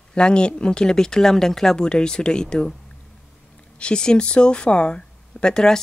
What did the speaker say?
Langit mungkin lebih kelam dan kelabu dari sudut itu. She seemed so far, but terasa.